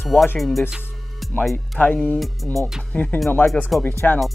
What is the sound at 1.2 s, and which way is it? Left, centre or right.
Music, centre.